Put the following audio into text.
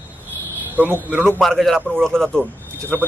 प्रमुख मिरवणूक मार्ग ज्याला आपण ओळखला जातो की छत्रपती.